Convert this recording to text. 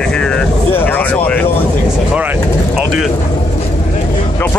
Here. You're on your Yeah, I'll swap. way. It'll only take a second. All right, I'll do it. No problem.